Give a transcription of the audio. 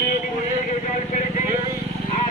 দল ছেড়েছে।